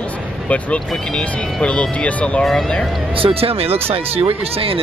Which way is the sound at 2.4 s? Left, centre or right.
Centre.